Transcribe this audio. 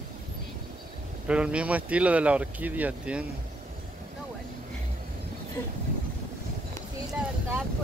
Pero el mismo estilo de la orquídea tiene. No huele. Sí, la verdad.